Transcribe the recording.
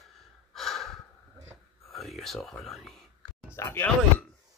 Oh, you're so hard on me. Stop yelling.